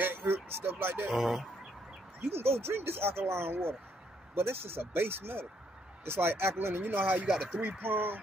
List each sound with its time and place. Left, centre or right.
0.0 s a sound: right
1.0 s speech: centre
2.4 s speech: right